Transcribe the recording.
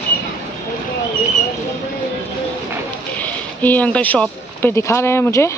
ये uncle shop पे दिखा रहे हैं मुझे।